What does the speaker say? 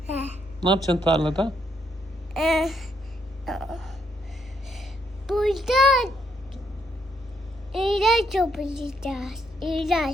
He. Ne yapacaksın tarlada? Burada ilaç yapacağız. İlaç.